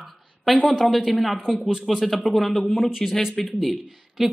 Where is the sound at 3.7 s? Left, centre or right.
Centre.